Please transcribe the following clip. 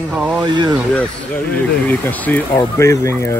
How are you? Yes, there you can see our bathing.